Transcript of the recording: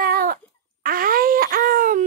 Well, I